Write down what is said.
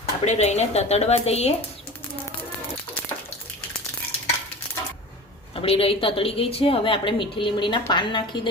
આપણે રઈને તતડવા દઈએ. આપણી રઈ તતડી ગઈ છે. હવે આપણે મીઠી લીમડીના પાન નાખી.